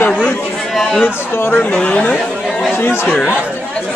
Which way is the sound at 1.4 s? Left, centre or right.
Left.